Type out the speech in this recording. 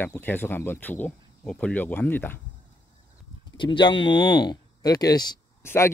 않고 계속 한번 두고 보려고 합니다. 김장무 이렇게 싹이.